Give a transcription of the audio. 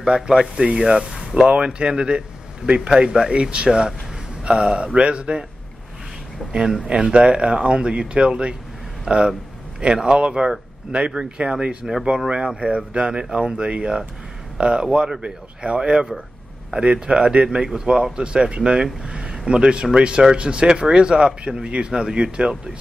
Back like the law intended it to be paid by each resident and that on the utility. And all of our neighboring counties and everyone around have done it on the water bills. However, I did meet with Walt this afternoon. I'm going to do some research and see if there is an option of using other utilities.